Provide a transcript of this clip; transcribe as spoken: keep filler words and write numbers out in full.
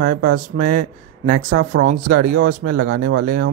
हमारे पास में Nexa Fronx गाड़ी है और इसमें लगाने वाले हैं हम।